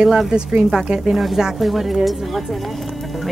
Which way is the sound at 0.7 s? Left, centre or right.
Right.